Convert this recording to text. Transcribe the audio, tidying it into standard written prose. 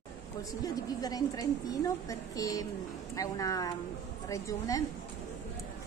Consiglio di vivere in Trentino perché è una regione.